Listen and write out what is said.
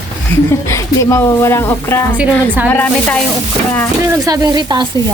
Hindi mawawala ang okra. Sino nagsabi? Marami tayong okra. Sino nagsabing ritaso yan?